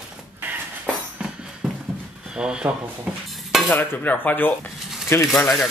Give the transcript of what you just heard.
好，这样好。接下来准备点花椒，给里边来点。